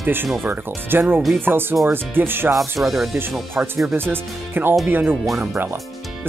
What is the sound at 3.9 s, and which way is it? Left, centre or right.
Speech, right.